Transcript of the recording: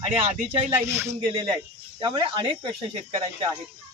आणि आधीच्याही लाईनी इथून गेलेल्या आहेत. त्यामुळे अनेक प्रश्न शेतकऱ्यांचे आहेत.